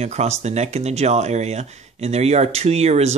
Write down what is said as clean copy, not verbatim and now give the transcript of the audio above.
Across the neck and the jaw area. And there you are, 2-year results.